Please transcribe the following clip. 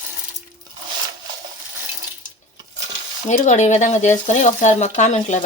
మీరు కూడా ఈ విధంగా చేసుకుని ఒకసారి మాకు కామెంట్లో.